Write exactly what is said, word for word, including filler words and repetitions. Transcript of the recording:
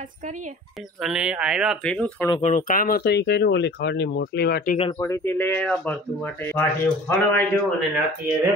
કરીએ. અને આવ્યા ભેગું થોડું ઘણું કામ હતું એ કર્યું. ઓલી ખડની મોટલી વાટી ગલ પડી હતી, લઈ આવ્યા ભરતું માટે. વાટીયું ખડ વાઢ્યું અને નાખી.